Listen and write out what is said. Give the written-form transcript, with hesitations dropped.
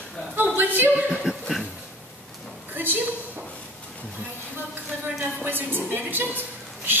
Oh, would you? Could you? Are you a clever enough wizard to manage it?